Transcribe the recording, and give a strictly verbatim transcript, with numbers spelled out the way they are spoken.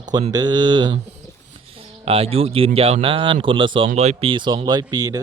คนเด้อ อายุยืนยาวนานคนละสองร้อยปีสองร้อยปีเด้อ.